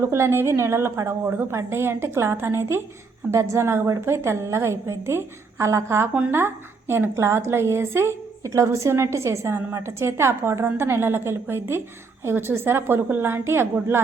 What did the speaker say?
పులుకులు అనేవి నీళ్ళల్లో పడకూడదు. పడ్డాయి అంటే క్లాత్ అనేది బెజ్జంలాగా పడిపోయి తెల్లగా అయిపోద్ది. అలా కాకుండా నేను క్లాత్లో వేసి ఇట్లా రుసినట్టు చేశాను అనమాట. చేస్తే ఆ పౌడర్ అంతా నీళ్ళలోకి వెళ్ళిపోయిద్ది. ఇవి చూసారా, పొలుకులు లాంటి ఆ గుడ్లు.